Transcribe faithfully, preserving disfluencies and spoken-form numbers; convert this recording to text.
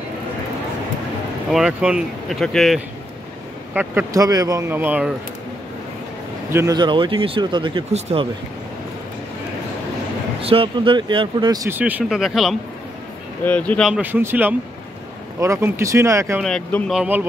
আমার এখন এটাকে কাট করতে হবে এবং আমার জন্য যারা ওয়েটিংয়ে ছিল তাদেরকে খুঁজতে হবে। সো আপনাদের এয়ারপোর্টের সিচুয়েশনটা দেখালাম, যেটা আমরা শুনছিলাম ওরকম কিছুই না, একেবারে একদম নর্মাল।